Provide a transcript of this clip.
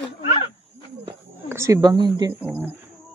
Kasi bangin din, oh.